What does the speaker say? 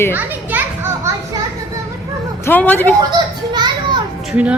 Anne gel aşağı kata bakalım. Tamam hadi bir. Orada tünel var. Tünel.